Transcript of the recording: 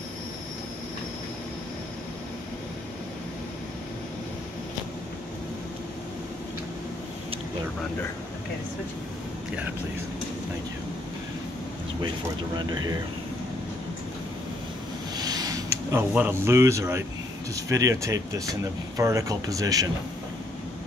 Let it render. Okay, to switch. Yeah, please. Thank you. Just wait for it to render here. Oh, what a loser. I just videotaped this in the vertical position.